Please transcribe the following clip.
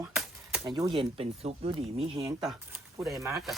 ให้อยู่เย็นเป็นสุข อยู่ดีมีแฮงต่อ ผู้ใดมาก็